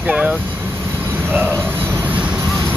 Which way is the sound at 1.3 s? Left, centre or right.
Right.